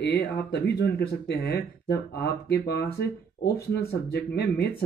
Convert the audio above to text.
आप तभी ज्वाइन कर सकते हैं जब आपके पास ऑप्शनल सब्जेक्ट में मैथ्स।